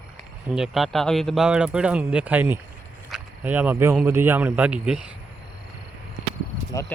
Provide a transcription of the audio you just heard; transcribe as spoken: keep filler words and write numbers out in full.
જે કાંટા આવી તો બાવડા પડ્યા ને દેખાય નહીં. હવે આમાં ભેહું બધી જામણી ભાગી ગઈ.